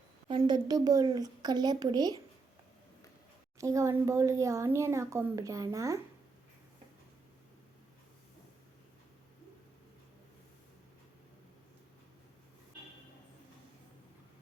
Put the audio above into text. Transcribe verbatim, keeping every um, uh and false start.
ಒಂದು ದೊಡ್ಡ ಬೌಲ್ ಕಡಲೆಪುರಿ. ಈಗ ಒಂದು ಬೌಲ್ಗೆ ಆನಿಯನ್ ಹಾಕೊಂಡ್ಬಿಡೋಣ.